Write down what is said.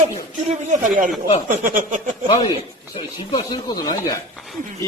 給料日には金あるよ。ハリー、心配することないじゃん。